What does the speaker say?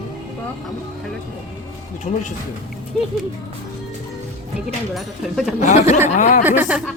이거 아무 달라진 거 없네. 근데 젊어지셨어요. 애기랑 놀아서 젊어졌나? 아, 그럴 수.